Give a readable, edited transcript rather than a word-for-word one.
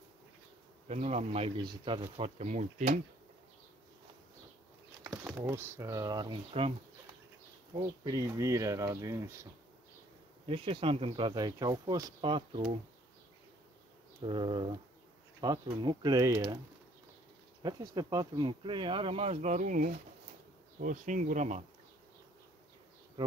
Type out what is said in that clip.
Că nu l-am mai vizitat de foarte mult timp. O să aruncăm o privire la dânsul. Deci ce s-a întâmplat aici? Au fost patru nuclee. Pe aceste patru nuclee a rămas doar unul, o singură matcă.